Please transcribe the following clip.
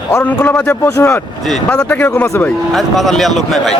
অরণখোলা বাজার পশুহাট। জি। বাজারটা কিরকম আছে ভাই? আজ বাজার লিয়ার লোক নাই ভাই।